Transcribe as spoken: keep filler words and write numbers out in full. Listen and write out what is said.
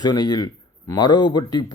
பூசணியில் மரவுபட்டி.